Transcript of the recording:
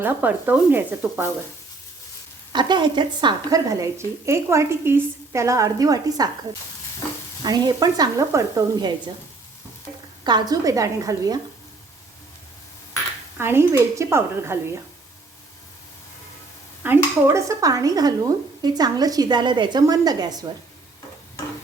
परतवून घ्यायचं तुपावर. आता ह्याच्यात साखर घालायची. एक वाटी किस, त्याला अर्धी वाटी साखर आणि हे पण चांगलं परतवून घ्यायचं. काजू बेदाणे घालूया आणि वेलची पावडर घालूया आणि थोडंसं पाणी घालून हे चांगलं शिजायला द्यायचं मंद गॅसवर.